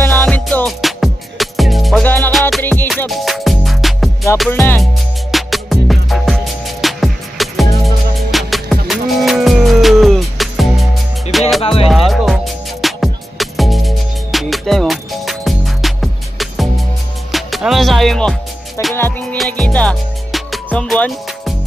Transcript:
Namin to. Pag naka 3K subs, raffle na yan. Ooh. Bibili ka ba ako eh? Bago. Big time oh. Ano masasabi mo? Tagal natin hindi nakita. Isang buwan?